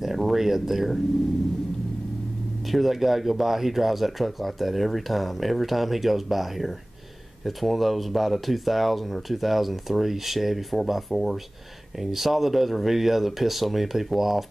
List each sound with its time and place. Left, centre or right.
0.0 s speech: centre
2.7 s speech: centre